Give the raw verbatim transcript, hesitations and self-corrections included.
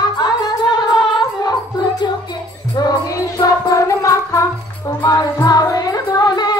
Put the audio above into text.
আকাশটা মুগ্ধ চোখে রঙিন স্বপন মাখা তোমার ঝাউয়ের দোলে।